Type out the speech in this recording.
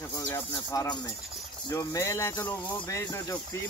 सकोगे अपने फार्म में। जो मेल है चलो वो भेज दो, जो फीमेल।